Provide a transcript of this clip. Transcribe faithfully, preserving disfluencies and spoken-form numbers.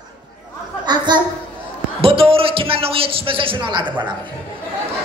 Aql. Bu to'g'ri, kimga nima yetishmasa shuni oladi bolam.